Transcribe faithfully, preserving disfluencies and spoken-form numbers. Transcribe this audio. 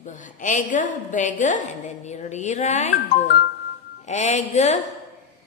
B, egg, bag, and then you rewrite B, egg.